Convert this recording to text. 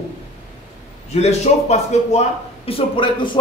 Je les chauffe parce que quoi? Il se pourrait que soit